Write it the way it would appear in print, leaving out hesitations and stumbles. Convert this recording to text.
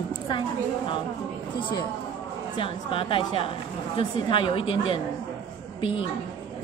好，谢谢。这样把它带下来，就是它有一点点鼻影。